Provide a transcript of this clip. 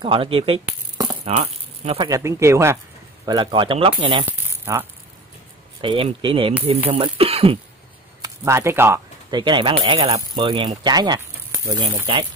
Cò nó kêu cái đó, nó phát ra tiếng kêu ha, gọi là cò chống lốc nha anh em. Đó. Thì em kỷ niệm thêm cho mình ba trái cò. Thì cái này bán lẻ ra là 10.000 một trái nha, 10.000 một trái.